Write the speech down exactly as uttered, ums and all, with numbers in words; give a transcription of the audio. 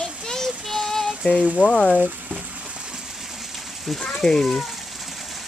Hey, David. Hey, what? It's Katie.